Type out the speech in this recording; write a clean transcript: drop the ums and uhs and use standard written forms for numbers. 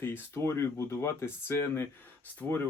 Історію, будувати сцени, створювати.